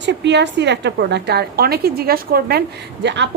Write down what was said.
পিআরসির একটা প্রোডাক্ট। আর অনেকে জিজ্ঞাসা করবেন যে আপু